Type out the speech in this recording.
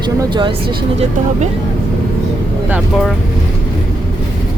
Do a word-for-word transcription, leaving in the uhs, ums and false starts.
জন্য জয় স্টেশনে যেতে হবে, তারপর।